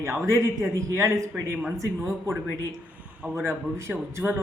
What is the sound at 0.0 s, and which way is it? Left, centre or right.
A man's voice, right.